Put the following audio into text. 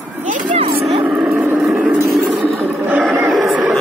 ये क्या है?